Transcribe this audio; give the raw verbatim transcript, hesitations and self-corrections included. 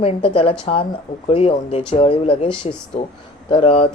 मिनटं त्याला छान उकळी येऊन द्यायची, अळीव लगेच शिजतो. तर.